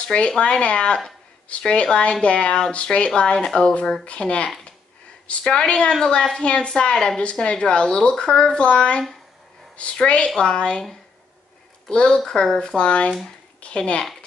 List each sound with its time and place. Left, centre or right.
0.0 s a woman's voice: left
10.0 s a woman's voice: left
11.9 s a woman's voice: centre